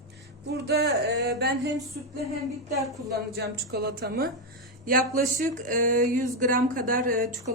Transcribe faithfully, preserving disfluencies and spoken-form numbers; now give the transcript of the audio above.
Burada e, ben hem sütlü hem bitter kullanacağım çikolatamı. Yaklaşık e, yüz gram kadar e, çikolata.